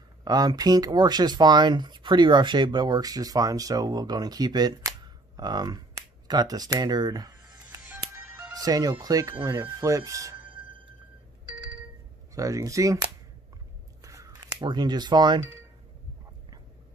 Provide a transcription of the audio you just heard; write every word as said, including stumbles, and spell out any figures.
Um, pink works just fine. It's pretty rough shape, but it works just fine, so we'll go and keep it. Um, got the standard Sanyo click when it flips. So as you can see, working just fine.